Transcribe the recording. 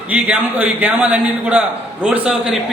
ఈ గ్రామాలన్నింటినీ కూడా రోడ్డు సౌకర్యం.